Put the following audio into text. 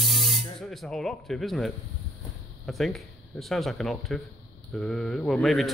It's a whole octave, isn't it? I think. It sounds like an octave. Well, maybe.